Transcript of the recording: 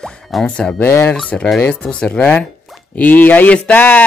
Vamos a ver, cerrar esto, cerrar. Y ahí está.